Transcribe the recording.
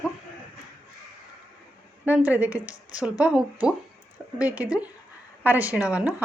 ನಂತರ ಇದಕ್ಕೆ ಸ್ವಲ್ಪ ಉಪ್ಪು, ಬೇಕಿದ್ದರೆ ಅರಶಿಣವನ್ನು.